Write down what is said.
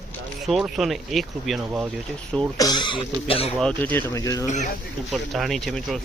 1601 રૂપિયાનો ભાવ થયો છે. 1601 રૂપિયાનો ભાવ થયો છે. તમે જોઈ શકો છો, સુપર ધાણી છે મિત્રો.